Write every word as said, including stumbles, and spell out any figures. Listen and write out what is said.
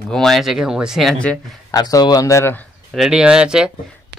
ঘুমায় আছে, কেউ বসে আছে, আর সব আমাদের রেডি হয়ে আছে।